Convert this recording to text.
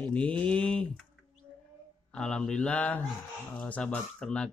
Ini alhamdulillah sahabat ternak.